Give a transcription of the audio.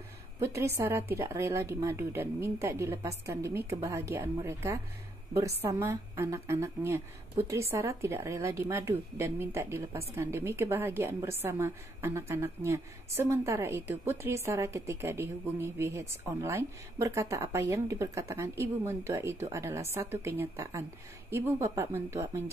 Puteri Sarah tidak rela dimadu dan minta dilepaskan demi kebahagiaan mereka bersama anak-anaknya. Puteri Sarah tidak rela dimadu dan minta dilepaskan demi kebahagiaan bersama anak-anaknya. Sementara itu, Puteri Sarah ketika dihubungi BH Online berkata apa yang diperkatakan ibu mentua itu adalah satu kenyataan. Ibu bapa mentua.